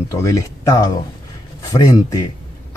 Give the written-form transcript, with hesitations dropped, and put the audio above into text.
Del Estado frente